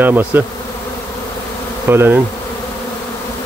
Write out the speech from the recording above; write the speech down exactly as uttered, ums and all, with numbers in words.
Yağması polenin.